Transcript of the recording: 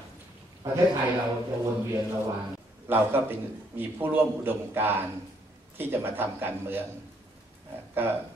ประเทศไทยเราจะวนเวียนระหว่าง เราก็เป็นมีผู้ร่วมอุดมการณ์ ที่จะมาทำการเมือง ก็